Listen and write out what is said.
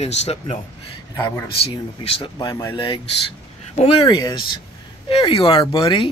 Didn't slip, no. I would have seen him if he slipped by my legs. Well, there he is. There you are, buddy.